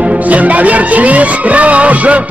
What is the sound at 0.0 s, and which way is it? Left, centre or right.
Music, right.